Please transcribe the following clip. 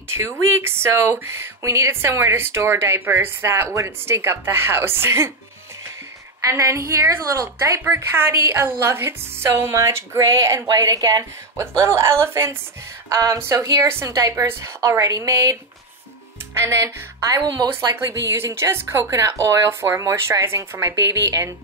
2 weeks, so we needed somewhere to store diapers that wouldn't stink up the house. And then here's a little diaper caddy. I love it so much. Gray and white again with little elephants. So here are some diapers already made. And then I will most likely be using just coconut oil for moisturizing for my baby and